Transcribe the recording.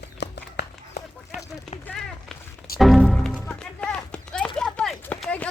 પકડ ભત્રીજા. પકડ દે. કઈ ગયા પણ?